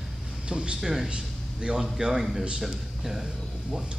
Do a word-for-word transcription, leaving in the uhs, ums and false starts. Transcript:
To experience the ongoingness of, you know, what.